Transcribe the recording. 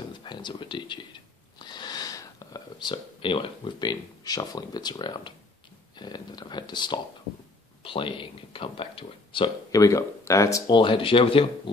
7th Panzer were DG'd. So anyway, we've been shuffling bits around, and I've had to stop playing and come back to it. So here we go. That's all I had to share with you.